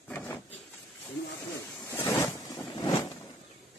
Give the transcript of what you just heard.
Benim aklı.